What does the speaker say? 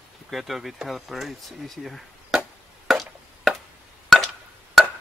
Together with helper it's easier.